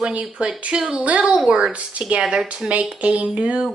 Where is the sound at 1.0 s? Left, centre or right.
Right.